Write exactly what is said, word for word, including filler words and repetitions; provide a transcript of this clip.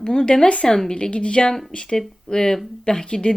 Bunu demesem bile gideceğim işte e, belki de.